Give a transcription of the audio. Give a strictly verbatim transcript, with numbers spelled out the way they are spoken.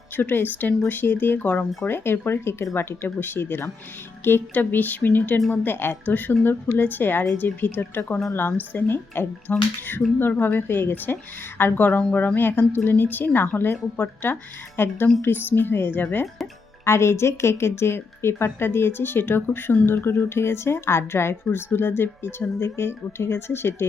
ছোটো স্ট্যান্ড বসিয়ে দিয়ে গরম করে এরপরে কেকের বাটিটা বসিয়ে দিলাম। কেকটা বিশ মিনিটের মধ্যে এত সুন্দর ফুলেছে, আর এই যে ভিতরটা কোনো লামসে নেই, একদম সুন্দরভাবে হয়ে গেছে। আর গরম গরমে এখন তুলে নিচ্ছি, না হলে উপরটা একদম ক্রিসমি হয়ে যাবে। আর এই যে কেকের যে পেপারটা দিয়েছি সেটাও খুব সুন্দর করে উঠে গেছে, আর ড্রাই ফ্রুটসগুলো যে পিছন দিকে উঠে গেছে সেটি।